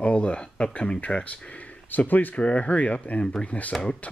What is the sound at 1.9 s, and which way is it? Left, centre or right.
Speech, left.